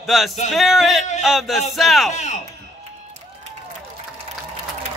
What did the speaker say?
The Spirit of the South.